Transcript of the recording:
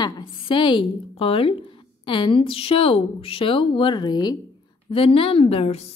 Say قل and show، show وري، the numbers.